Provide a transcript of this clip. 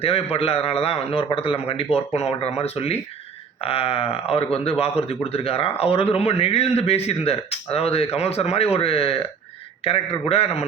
தேவைப்படல, அதனால தான் இன்னொரு படத்தில் நம்ம கண்டிப்பாக ஒர்க் பண்ணுவோம் அப்படின்ற மாதிரி சொல்லி அவருக்கு வந்து வாக்குறுதி கொடுத்துருக்காராம். அவர் வந்து ரொம்ப நெகிழ்ந்து பேசியிருந்தார். அதாவது கமல் சார் மாதிரி ஒரு கேரக்டர் கூட நம்ம.